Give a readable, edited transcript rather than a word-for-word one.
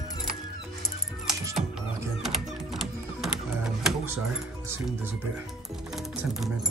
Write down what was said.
It's just not working. Also, the cylinder's a bit temperamental.